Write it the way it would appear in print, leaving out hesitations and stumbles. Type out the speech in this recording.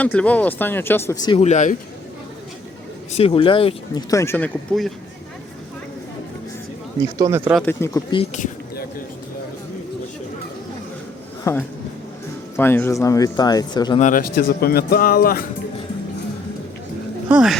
Львова останнього часу всі гуляють. Всі гуляють, ніхто нічого не купує. Ніхто не тратить ні копійки. Хай. Пані вже з нами вітається, вже нарешті запам'ятала. Ой.